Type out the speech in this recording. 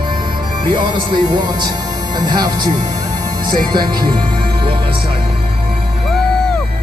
We honestly want and have to say thank you one last time.